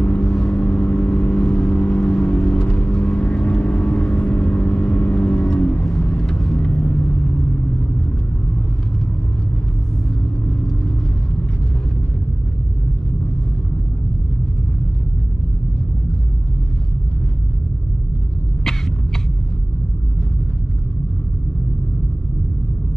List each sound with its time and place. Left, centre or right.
0.0 s vehicle: centre